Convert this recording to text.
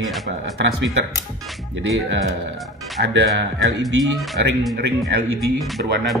Apa transmitter. Jadi ada LED, ring LED berwarna.